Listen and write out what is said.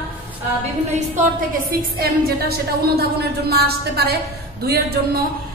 বিভিন্ন স্তর থেকে 6M যেটা, সেটা অনুধাবনের জন্য আসতে পারে, 2-এর জন্য।